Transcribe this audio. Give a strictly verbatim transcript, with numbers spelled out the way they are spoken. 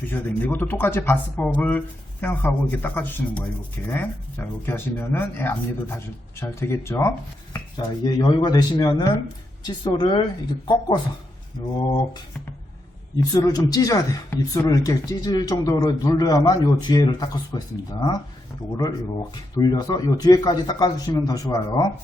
주셔야 됩니다. 이것도 똑같이 바스법을 생각하고 이렇게 닦아주시는 거예요. 이렇게. 자, 이렇게 하시면은 예, 앞니도 다 잘 되겠죠. 자, 이게 여유가 되시면은 칫솔을 이렇게 꺾어서 이렇게 입술을 좀 찢어야 돼요. 입술을 이렇게 찢을 정도로 눌러야만 요 뒤에를 닦을 수가 있습니다. 요거를 이렇게 돌려서 요 뒤에까지 닦아주시면 더 좋아요.